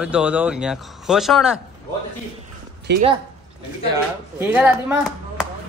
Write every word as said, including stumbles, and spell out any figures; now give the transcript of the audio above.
दो दो हो गई, खुश होना। ठीक है ठीक है दादी माँ।